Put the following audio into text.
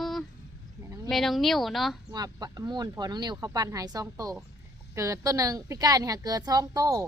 แม่น้องนิวเนาะ ງົວມູນພໍ່ນ້ອງນິວເຂົາປັນໃຫ້ສອງໂຕ ເກີດໂຕໜຶ່ງ ປີກາຍນີ້ຫາເກີດສອງໂຕ.